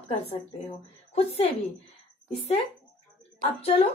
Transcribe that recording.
कर सकते हो खुद से भी इससे। अब चलो।